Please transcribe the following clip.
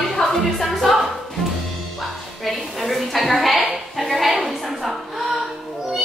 You help me do a somersault? Watch. Ready? Remember, we tuck our head, and we do somersault.